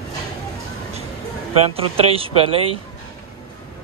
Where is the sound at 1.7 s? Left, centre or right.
Centre.